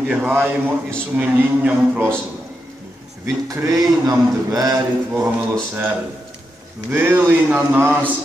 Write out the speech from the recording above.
Бігаємо і сумлінням просимо. Відкрий нам двері Твого милосердя, вилий на нас.